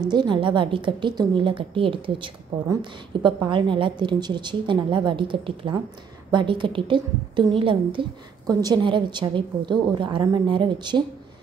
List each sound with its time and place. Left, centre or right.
0.1 s a woman's voice: centre